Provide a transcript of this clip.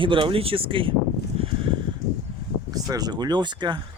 Гідравлічний. Все Жигульовське.